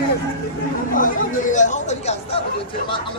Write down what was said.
I'm like, hold on, you gotta stop it. I'm